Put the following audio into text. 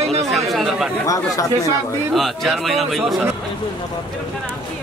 श्याम सुन्दर पाठक। उहाँको 7 महिना भयो। 4 महिना भएको छ।